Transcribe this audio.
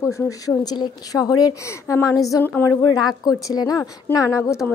প্রশংসা শুনছিলে, শহরের মানুষজন আমার উপর রাগ করছিলে না? না না গো, তোমাদের।